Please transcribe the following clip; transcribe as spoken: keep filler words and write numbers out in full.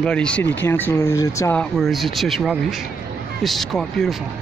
Bloody city council that it's art, whereas it's just rubbish. This is quite beautiful.